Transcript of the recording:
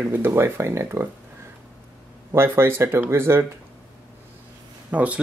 With the Wi-Fi network. Wi-Fi setup wizard. Now